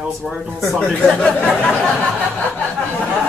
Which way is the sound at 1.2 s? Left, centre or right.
Left.